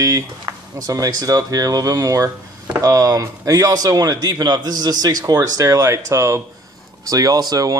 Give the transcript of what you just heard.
Also mix it up here a little bit more. And you also want it deep enough. This is a 6-quart Sterilite tub, so you also